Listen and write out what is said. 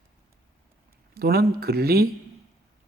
또는